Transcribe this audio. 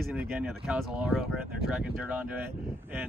Again, you know, the cows are all over it and they're dragging dirt onto it. And